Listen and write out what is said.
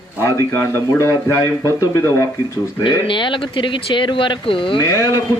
ఆది కాండం 3వ అధ్యాయం 19వ వాక్యం చూస్తే, నీవు నేలకు తిరిగి చేరు వరకు, నేలకు.